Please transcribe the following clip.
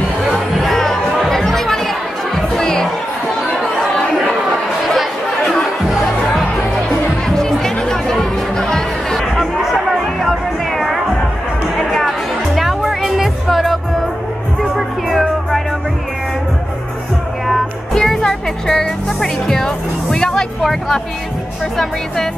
Yeah, I really want to get a picture with Sway. She's standing up. Alisha Marie over there and Gabby. Now we're in this photo booth. Super cute right over here. Yeah. Here's our pictures. They're pretty cute. We got like 4 coffees for some reason.